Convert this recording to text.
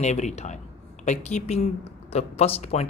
every time. By keeping the first point